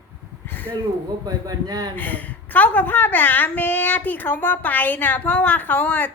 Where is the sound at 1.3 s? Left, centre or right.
Right.